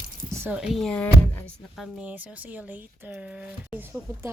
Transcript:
So, ayan. Alis na kami. So, see you later. Pupunta.